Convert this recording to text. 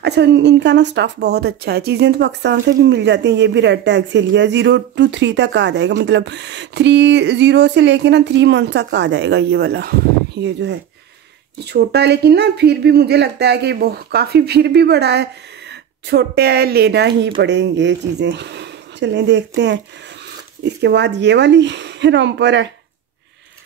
अच्छा, इनका ना स्टफ़ बहुत अच्छा है, चीज़ें तो पाकिस्तान से भी मिल जाती हैं। ये भी रेड टैग से लिया, 0 to 3 तक आ जाएगा, मतलब 3 0 से लेके ना 3 मंथ तक आ जाएगा ये वाला। ये जो है ये छोटा है, लेकिन ना फिर भी मुझे लगता है कि बहुत काफ़ी फिर भी बड़ा है, छोटे है, लेना ही पड़ेंगे चीज़ें। चलें देखते हैं। इसके बाद ये वाली रॉम्पर है।